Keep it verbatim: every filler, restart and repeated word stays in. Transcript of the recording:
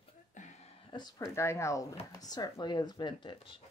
It's pretty dang old. It certainly is vintage.